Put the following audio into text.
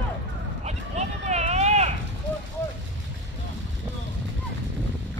아니, 뭐 하는 거야?